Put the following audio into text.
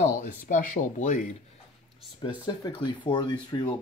A special blade specifically for these Freevolt